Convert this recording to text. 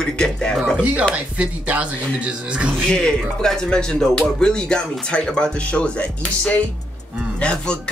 To get that, bro. He got like 50,000 images in his computer. Yeah. I forgot to mention though, what really got me tight about the show is that Issei never